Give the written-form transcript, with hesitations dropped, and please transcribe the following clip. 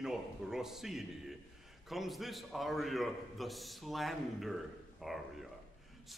Rossini comes this aria, the Slander aria.